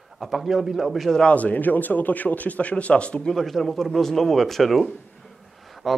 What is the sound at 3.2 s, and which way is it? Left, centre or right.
Speech, centre.